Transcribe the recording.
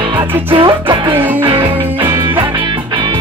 80コピー。